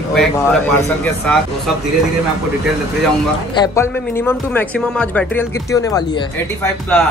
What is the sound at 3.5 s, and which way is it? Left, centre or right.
Speech, centre.